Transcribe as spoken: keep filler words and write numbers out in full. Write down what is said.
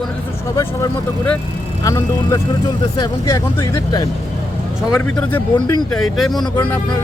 কোনো কিছু, সবাই সবার মতো করে আনন্দ উল্লাস করে চলতেছে। এবং কি এখন তো ঈদের টাইম, সবার ভিতরে যে বন্ডিংটা, এটাই মনে করেন আপনার।